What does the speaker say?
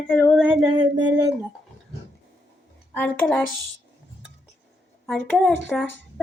Arkadaşlar.